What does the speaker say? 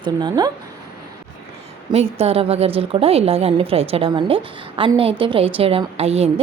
మిగతా రవ్వ గర్జలు కూడా ఇలాగే అన్నీ ఫ్రై చేయడం అండి. అన్నీ అయితే ఫ్రై చేయడం అయ్యింది.